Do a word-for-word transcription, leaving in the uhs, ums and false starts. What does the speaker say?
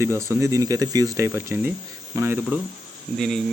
వస్తుంది. దీనికైతే fuse type వచ్చింది. మనం అయితే ఇప్పుడు దీని.